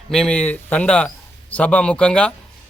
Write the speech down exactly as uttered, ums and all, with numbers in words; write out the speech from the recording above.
మేము ఈ తండ సభ ముఖంగా.